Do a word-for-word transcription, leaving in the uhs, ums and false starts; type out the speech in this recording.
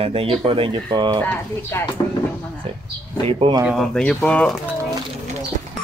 Thank you po, thank you po. Sa adhikain ninyo mga Sige po, ma'am. Thank you po.